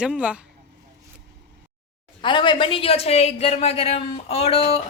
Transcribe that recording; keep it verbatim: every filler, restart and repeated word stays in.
જમવા. હાલો ભાઈ, બની ગયો છે ગરમા ગરમ ઓળો.